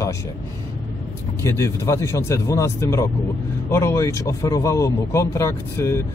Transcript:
Czasie. Kiedy w 2012 roku ROH oferowało mu kontrakt,